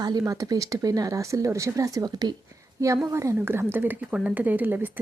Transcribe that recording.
కాళీమాతపై ఇష్టమైన రాశుల్లో వృషభ రాశి ఒకటి. ఈ అమ్మవారి అనుగ్రహంతో వీరికి కొండంత ధైర్యం లభిస్తుంది.